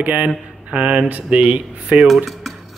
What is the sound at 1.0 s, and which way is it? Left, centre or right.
Speech, right.